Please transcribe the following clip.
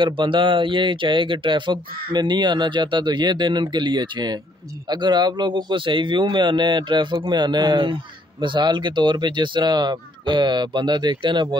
अगर बंदा ये चाहे कि ट्रैफिक में नहीं आना चाहता तो ये दिन उनके लिए अच्छे हैं। अगर आप लोगों को सही व्यू में आना है, ट्रैफिक में आना है, मिसाल के तौर पे जिस तरह बंदा देखता है ना।